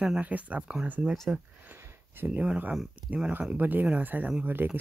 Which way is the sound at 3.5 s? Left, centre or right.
Right.